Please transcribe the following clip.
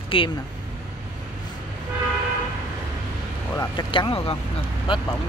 Kim nè. Ủa là chắc chắn luôn con. Tết bọng.